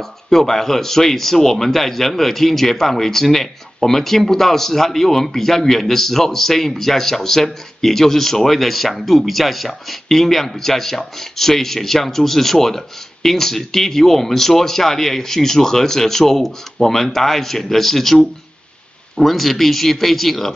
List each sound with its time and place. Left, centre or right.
0.3 s speech: centre